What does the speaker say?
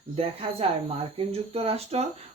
দেখা যায় মার্কিন যুক্তরাষ্ট্র।